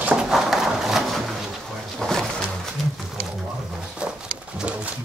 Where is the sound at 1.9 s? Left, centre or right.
Centre.